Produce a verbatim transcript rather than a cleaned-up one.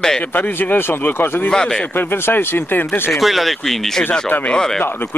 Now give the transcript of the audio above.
Perché Parigi e Versailles sono due cose diverse. Vabbè. Per Versailles si intende sempre quella del quindici, esattamente. diciotto, no, del